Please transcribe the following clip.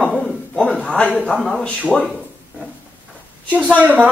보면 다 이거 답 나오고 쉬워 이거. 식상에.